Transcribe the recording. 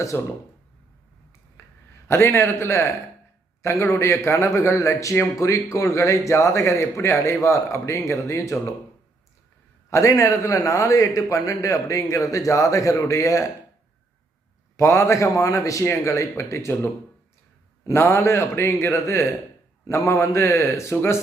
சொல்லும். அதே நேரத்தில் தங்களுடைய கனவுகள், லட்சியம், குறிக்கோள்களை ஜாதகர் எப்படி அடைவார் அப்படிங்கிறதையும் சொல்லும். அதே நேரத்தில் 4, 8, 12 அப்படிங்கிறது ஜாதகருடைய பாதகமான விஷயங்களை பற்றி சொல்லும். 4 அப்படிங்கிறது நம்ம சுக.